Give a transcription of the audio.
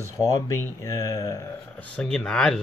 Robin sanguinários.